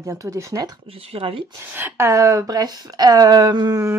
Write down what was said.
Bientôt des fenêtres, je suis ravie. Bref.